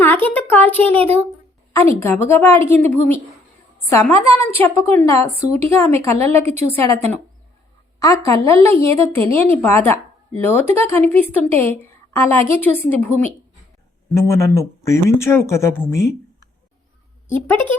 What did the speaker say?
నాకెందుకు కాల్ చేయలేదు? అని గబగబా అడిగింది భూమి. సమాధానం చెప్పకుండా సూటిగా ఆమె కళ్ళల్లోకి చూశాడతను. ఆ కళ్ళల్లో ఏదో తెలియని బాధ లోతుగా కనిపిస్తుంటే అలాగే చూసింది భూమి. నువ్వు నన్ను ప్రేమించావు కదా భూమి? ఇప్పటికీ.